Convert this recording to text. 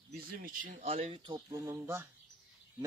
Bizim için Alevi toplumunda.